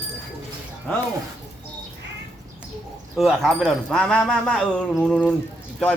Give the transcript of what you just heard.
เอ้า เออ ข้ามไปแล้ว มา มา มา มา เออ นู่น นู่น นู่น จอย